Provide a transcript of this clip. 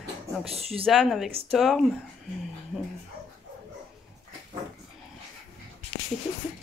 Donc Suzanne avec Storm.